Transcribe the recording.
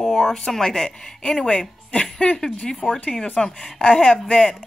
Something like that. Anyway, G14 or something. I have that.